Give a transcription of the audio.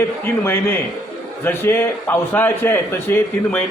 3 महिने जसे पावसाळ्याचे आहेत तसे 3 महिने.